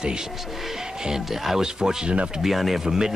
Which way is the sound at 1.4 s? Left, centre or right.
Centre.